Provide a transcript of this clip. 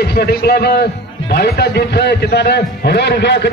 Sporting club बाईता जीत चेतान रे।